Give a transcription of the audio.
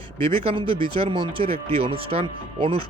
বিবেকানন্দ বিচার মঞ্চের একটি অনুষ্ঠান।